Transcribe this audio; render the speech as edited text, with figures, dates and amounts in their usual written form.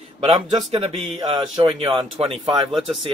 But I'm just going to be showing you on 25. Let's just see